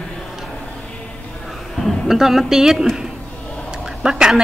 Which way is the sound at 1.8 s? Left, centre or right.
Centre.